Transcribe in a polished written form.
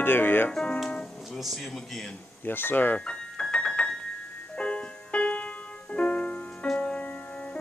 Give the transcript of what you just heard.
Do, yep. But we'll see them again. Yes, sir.